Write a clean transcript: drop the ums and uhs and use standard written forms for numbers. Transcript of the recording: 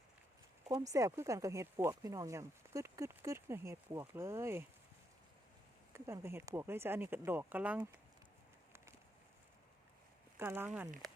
ความแซ่บคือกันกับเห็ดปวกพี่น้อง ยำกึดกึดกึดคือเห็ดปวกเลย คือกันกับเห็ดปวกเลยจ้ะ อันนี้ก็ดอกกำลังอัน